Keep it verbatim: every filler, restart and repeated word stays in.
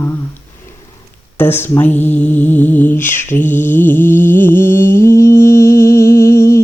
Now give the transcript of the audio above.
ತಸ್ಮೈ ಶ್ರೀ.